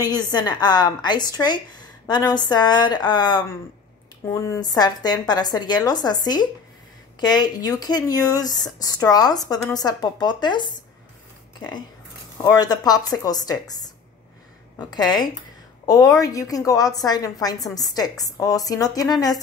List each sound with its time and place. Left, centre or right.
0.0 s speech: centre
12.4 s speech: centre
14.8 s speech: centre